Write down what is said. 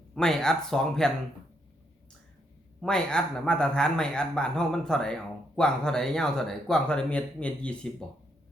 ไม้อัดสองแผ่น ไม้อัดน่ะ มาตรฐานไม้อัดบ้านเฮามันเท่าใด เอา กว้างเท่าใด ยาวเท่าใด กว้างเท่าใด เมตร 20 บ่